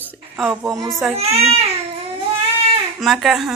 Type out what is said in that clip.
Ó, vou almoçar aqui. Macarrão.